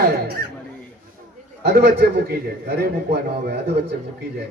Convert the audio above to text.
અધ વચ્ચે મૂકી જાય, ઘરે મૂકવાનો આવે, અધ વચ્ચે મૂકી જાય.